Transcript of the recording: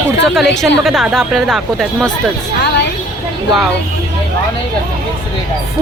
पुढचं कलेक्शन बघा, दादा आपल्याला दाखवत आहेत मस्तच. वाव.